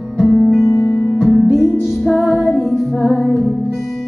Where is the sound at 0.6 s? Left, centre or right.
Left.